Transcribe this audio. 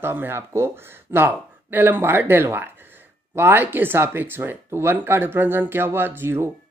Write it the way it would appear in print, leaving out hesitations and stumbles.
मैं आपको। Now del m by del y, y के सापेक्ष में तो 1 का डिफरेंशिएशन क्या हुआ? 0।